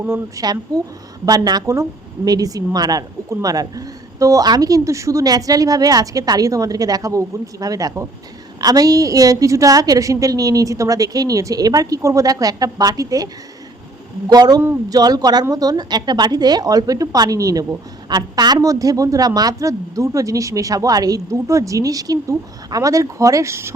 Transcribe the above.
কোনো শ্যাম্পু বা না কোনো মেডিসিন মারার, উকুন মারার। তো আমি কিন্তু শুধু ন্যাচারালিভাবে আজকে তাড়িয়ে তোমাদেরকে দেখাবো উকুন কীভাবে। দেখো আমি কিছুটা কেরোসিন তেল নিয়ে নিয়েছি, তোমরা দেখেই নিয়েছো। এবার কি করব দেখো, একটা বাটিতে গরম জল করার মতন একটা বাটিতে অল্প একটু পানি নিয়ে নেব, আর তার মধ্যে বন্ধুরা মাত্র দুটো জিনিস মেশাবো। আর এই দুটো জিনিস কিন্তু আমাদের ঘরের